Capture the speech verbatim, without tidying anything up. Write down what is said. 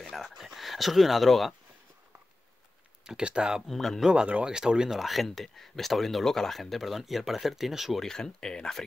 Ni nada. Ha surgido una droga que está, una nueva droga que está volviendo a la gente, me está volviendo loca a la gente, perdón, y al parecer tiene su origen en África.